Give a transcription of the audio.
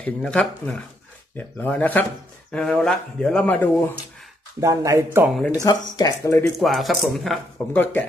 ทิ้งนะครับ เรียบร้อยนะครับเอาละเดี๋ยวเรามาดู ด้านในกล่องเลยนะครับ แกะกันเลยดีกว่าครับผมฮะผมก็แกะ